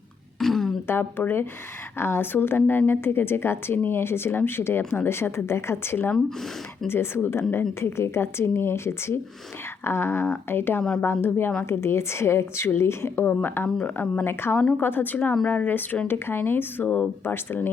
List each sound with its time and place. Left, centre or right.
0.3 s a sound: centre
0.9 s a woman's voice: left
14.3 s a woman's voice: left